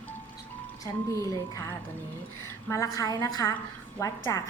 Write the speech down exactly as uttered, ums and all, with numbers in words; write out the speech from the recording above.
ชั้นดีเลยค่ะตัวนี้ มาลาไคนะคะ วัดจาก